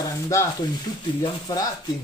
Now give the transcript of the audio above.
Andato in tutti gli anfratti, in